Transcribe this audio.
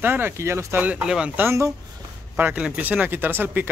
Aquí ya lo está levantando para que le empiecen a quitar salpicadero.